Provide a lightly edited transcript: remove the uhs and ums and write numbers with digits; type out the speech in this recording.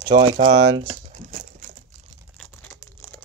Joy-Cons.